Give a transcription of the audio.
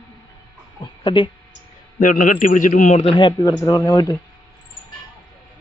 കട്ടി ദേവട്ടനെ കെട്ടി പിടിച്ചിട്ട് ഉമ്മോടത്തിന് ഹാപ്പി ബർത്ത്ഡേ പറഞ്ഞു പോയിട്ട്.